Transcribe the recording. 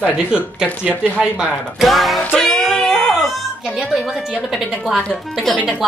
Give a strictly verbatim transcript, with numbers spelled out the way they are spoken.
แต่นี่คือกระเจี๊ยบที่ให้มาแบบกระเจี๊ยบ อย่าเรียกตัวเองว่ากระเจี๊ยบเลยไปเป็นแตงกวาเถอะไปเกิดเป็นแตงกวา